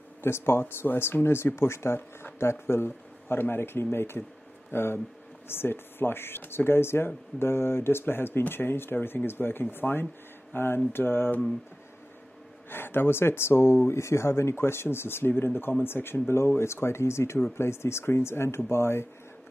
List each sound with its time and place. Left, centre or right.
0.2 s speech: left
12.6 s speech: left